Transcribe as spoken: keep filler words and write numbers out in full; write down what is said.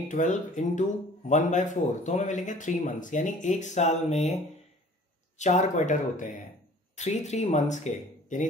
Twelve into one by four, तो हमें मिलेंगे थ्री मंथ्स, यानी एक साल में चार क्वार्टर होते हैं three three months के, यानी।